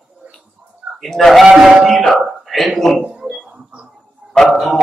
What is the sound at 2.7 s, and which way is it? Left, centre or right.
Speech, centre.